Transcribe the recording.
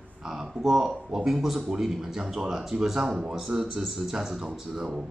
啊，不过我并不是鼓励你们这样做了，基本上我是支持价值投资的，我。